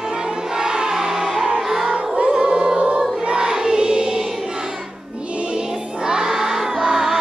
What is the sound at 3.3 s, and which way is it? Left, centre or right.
Music, right.